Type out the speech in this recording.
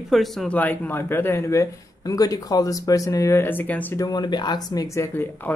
Person like my brother anyway. I'm going to call this person anyway. As you can see, don't want to be ask me exactly.